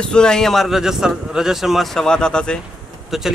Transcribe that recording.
सुना ही हमारे रजत शर्मा संवाददाता से। तो चलिए।